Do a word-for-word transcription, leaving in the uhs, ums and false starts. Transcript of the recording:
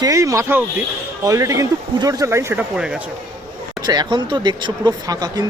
সেই মাথা অবধি অলরেডি কিন্তু পুজোর যে লাইন সেটা পড়ে গেছে। আচ্ছা, এখন তো দেখছো পুরো ফাঁকা, কিন্তু।